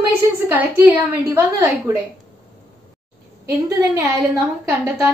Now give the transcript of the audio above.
Informations collect ചെയ്യാൻ വേണ്ടി വന്നതായിക്കൂടെ? എന്ത് തന്നെ ആയാലും നമുക്ക് കണ്ടെത്താൻ.